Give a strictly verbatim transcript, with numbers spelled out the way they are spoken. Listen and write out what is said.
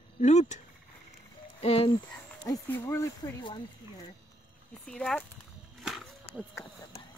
Loot. And I see really pretty ones here. You see that? Let's cut them.